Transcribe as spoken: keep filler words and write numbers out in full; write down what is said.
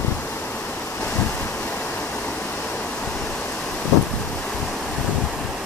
(no speech)